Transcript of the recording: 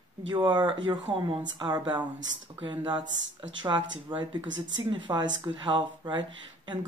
Your hormones are balanced, okay, and that's attractive, right? Because it signifies good health, right? And